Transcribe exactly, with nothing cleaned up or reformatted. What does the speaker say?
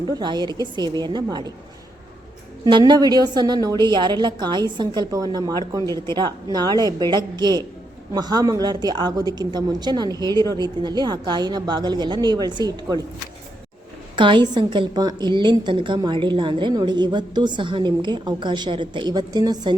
ರಾಯರಿಗೆ ಸೇವೆಯನ್ನು ಮಾಡಿ. ನನ್ನ ವಿಡಿಯೋಸನ್ನು ನೋಡಿ ಯಾರೆಲ್ಲ ಕಾಯಿ ಸಂಕಲ್ಪವನ್ನು ಮಾಡ್ಕೊಂಡಿರ್ತೀರಾ, ನಾಳೆ ಬೆಳಗ್ಗೆ ಮಹಾಮಂಗಳಾರತಿ ಆಗೋದಕ್ಕಿಂತ ಮುಂಚೆ ನಾನು ಹೇಳಿರೋ ರೀತಿಯಲ್ಲಿ ಆ ಕಾಯಿನ ಬಾಗಲ್ಗೆಲ್ಲ ನೀವಳಿಸಿ ಇಟ್ಕೊಳ್ಳಿ. ಕಾಯಿ ಸಂಕಲ್ಪ ಇಲ್ಲಿನ ತನಕ ಮಾಡಿಲ್ಲ ಅಂದರೆ ನೋಡಿ, ಇವತ್ತು ಸಹ ನಿಮಗೆ ಅವಕಾಶ ಇರುತ್ತೆ. ಇವತ್ತಿನ ಸಂಜೆ.